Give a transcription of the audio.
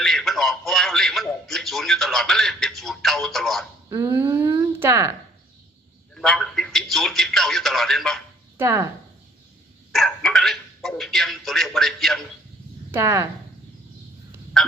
เลขมันออก เพราะว่าเลขมันออกติดศูนย์อยู่ตลอด มันเลยเป็นสูตรเก่าตลอด อืม จ้า เห็นบ่ มันติดศูนย์ติดเก้าอยู่ตลอด เห็นบ่ จ้า มันก็เลยบ่ได้เปลี่ยน ตัวเลขบ่ได้เปลี่ยน จ้า ครับ